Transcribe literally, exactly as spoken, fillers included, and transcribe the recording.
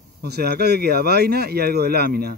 O sea, acá que queda vaina y algo de lámina.